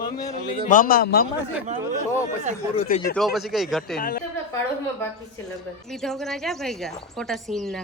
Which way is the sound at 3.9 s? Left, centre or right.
Left.